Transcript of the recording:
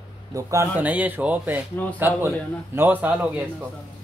दुकान तो नहीं है, शॉप है। 9 साल हो गया ना। 9 साल हो गया इसको।